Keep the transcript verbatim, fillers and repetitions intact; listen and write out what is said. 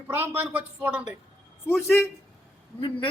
ప్రాంతానికి వచ్చి చూడండి. చూసి.